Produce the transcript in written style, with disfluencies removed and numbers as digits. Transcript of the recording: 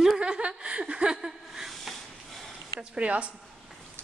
That's pretty awesome.